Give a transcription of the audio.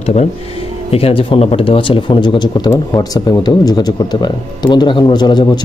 পারেন। এখানে যে ফোন নাম্বারটি দেওয়া আছে ফোনে যোগাযোগ করতে পারেন, হোয়াটসঅ্যাপের মধ্যেও যোগাযোগ করতে পারেন। তো বন্ধুরা, এখন আমরা চলে যাবো হচ্ছে।